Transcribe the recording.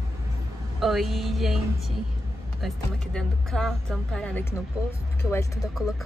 Oi, gente. Nós estamos aqui dentro do carro, estamos parados aqui no posto, porque o Wellington tá colocando.